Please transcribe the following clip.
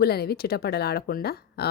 అనేవి చిటపటలాడకుండా.